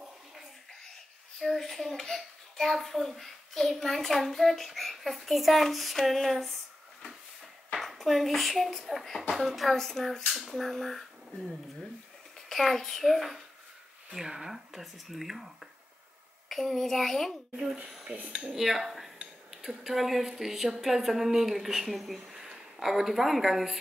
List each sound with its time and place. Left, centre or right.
1.4 s a woman's voice: centre
7.7 s a woman's voice: centre
14.1 s speech: centre
16.4 s speech: centre
18.1 s cutlery: right
18.5 s a woman's voice: centre